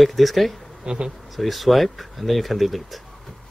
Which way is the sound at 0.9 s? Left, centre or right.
Right.